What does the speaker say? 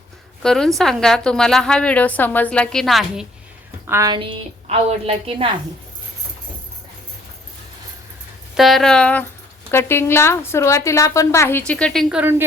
करून सांगा तुम्हाला हा व्हिडिओ समजला की नाही आणि आवडला की नाही. तर कटिंगला सुरुवातीला आपण बाहीची कटिंग करून.